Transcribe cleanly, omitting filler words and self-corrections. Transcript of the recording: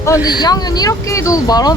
아, 근데 2학년 1학기도 말하는.